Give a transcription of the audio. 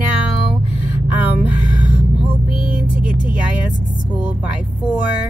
Now, I'm hoping to get to Yaya's school by 4.